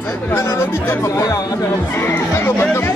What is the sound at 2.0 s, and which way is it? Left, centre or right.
Speech, left.